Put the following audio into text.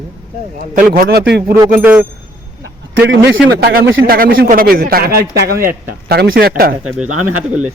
তাহলে ঘটনা তুই পুরো ওখান থেকে মেশিন, টাকার মেশিন কটা পেয়েছিস? টাকা টাকা আমি একটা। টাকা মেশিন একটা। একটা বেশ, আমি হাতে করলে।